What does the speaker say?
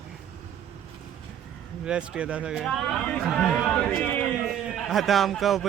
Rest घेता सगळे. आता आमकां.